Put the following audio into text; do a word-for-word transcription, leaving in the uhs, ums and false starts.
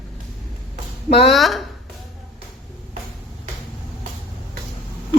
Ma?